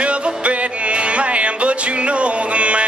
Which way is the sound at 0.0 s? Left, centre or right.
Right.